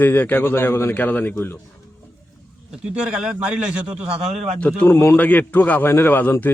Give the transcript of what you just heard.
যে কাগজ কাগজ জানি কেরা জানি কইলো। তুই তো এর গালে মারি লাইছ, তো সাদা। তো তোর মনটা কি একটু কাঁপায় না রে বাজান তুই?